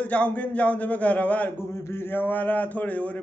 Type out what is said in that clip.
जाऊंगी न जाऊं जब घर बाहर घूमी फिर आऊं थोड़े और।